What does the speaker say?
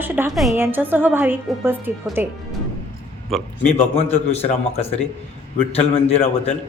ढाकणे यांच्यासह भाविक उपस्थित होते. मी भगवंत तुळशीराम मकासरे विठ्ठल मंदिराबद्दल.